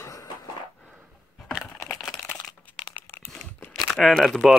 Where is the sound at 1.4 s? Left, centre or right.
Centre.